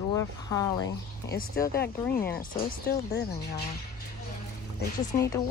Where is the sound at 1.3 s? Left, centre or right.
Left.